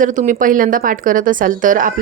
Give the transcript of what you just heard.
जर तुम्ही पहिल्यांदा पाठ करत असाल तर.